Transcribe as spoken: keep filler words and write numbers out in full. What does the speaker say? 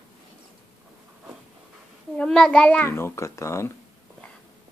גם עגלה. תינוק קטן.